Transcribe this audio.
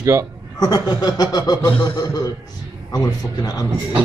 You got? I'm gonna fucking.